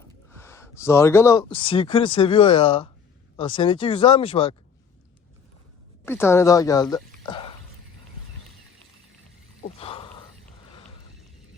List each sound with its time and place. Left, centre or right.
0.3 s speech: centre
6.1 s a woman's voice: centre
9.6 s a sound: centre